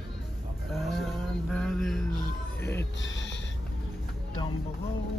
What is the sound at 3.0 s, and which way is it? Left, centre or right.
Speech, left.